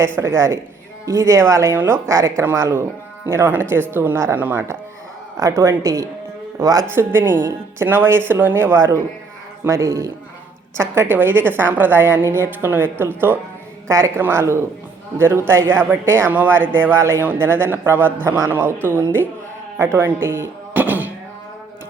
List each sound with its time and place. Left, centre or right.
0.0 s speech: right
1.7 s speech: right
2.0 s speech: right
5.4 s speech: right
6.9 s speech: right
10.8 s speech: right